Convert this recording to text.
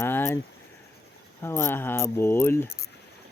Humahabol.